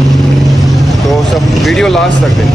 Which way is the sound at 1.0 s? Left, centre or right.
Centre.